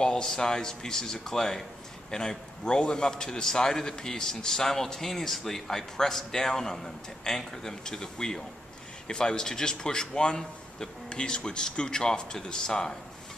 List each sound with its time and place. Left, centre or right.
0.0 s a man's voice: centre